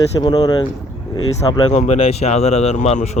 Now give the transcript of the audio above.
দেশে মনে করেন এই সাপ্লাই কোম্পানি এসে হাজার হাজার মানুষ।